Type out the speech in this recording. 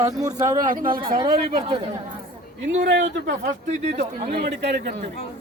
13,000, 14,000 ಅವ್ರಿಗೆ ಬರ್ತದೆ. 250 ರೂಪಾಯಿ ಫಸ್ಟ್ ಇದ್ದಿದ್ದು ಅಂಗನವಾಡಿ ಕಾರ್ಯಕರ್ತರಿಗೆ.